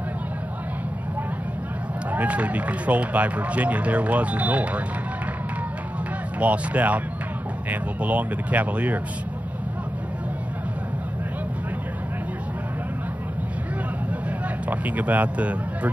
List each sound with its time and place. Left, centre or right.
2.1 s speech: centre
6.4 s speech: centre
14.7 s speech: centre